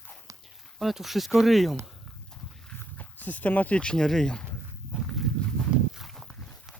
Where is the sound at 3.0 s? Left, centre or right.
Left.